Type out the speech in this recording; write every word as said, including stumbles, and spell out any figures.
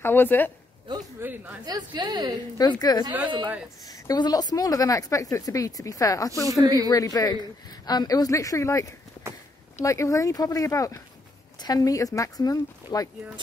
How was it? It was really nice. It was good. It was good. There's loads of lights. It was a lot smaller than I expected it to be, to be fair. I thought it was going to be really big. Um, it was literally like, like it was only probably about ten meters maximum, like Yeah.